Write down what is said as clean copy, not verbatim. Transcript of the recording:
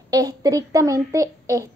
Estrictamente.